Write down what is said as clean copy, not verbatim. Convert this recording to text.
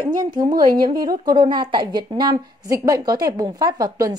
Bệnh nhân thứ 10 nhiễm virus corona tại Việt Nam, dịch bệnh có thể bùng phát vào tuần.